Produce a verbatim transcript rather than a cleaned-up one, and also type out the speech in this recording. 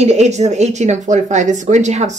The ages of eighteen and forty-five is going to have.